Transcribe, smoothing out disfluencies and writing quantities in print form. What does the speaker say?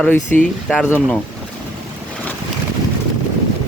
রইছি তার জন্য।